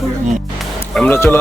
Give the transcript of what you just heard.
আমরা চলে।